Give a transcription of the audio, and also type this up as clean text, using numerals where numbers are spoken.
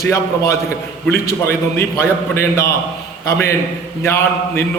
പ്രവാചകൻ വിളിച്ചു പറയുന്നു, നീ ഭയപ്പെടേണ്ട, ആമേൻ, ഞാൻ നിന്നോട്.